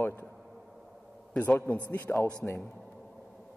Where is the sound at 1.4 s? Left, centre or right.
Left.